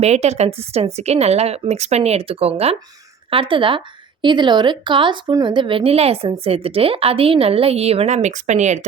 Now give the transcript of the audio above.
Batter கன்சிஸ்டன்சிக்கு நல்லா mix பண்ணி எடுத்துக்கோங்க. அடுத்ததாக இதில் ஒரு 1/4 ஸ்பூன் வந்து வெண்ணிலா எசன்ஸ் சேர்த்துட்டு அதையும் நல்லா ஈவனாக மிக்ஸ் பண்ணி எடுத்து.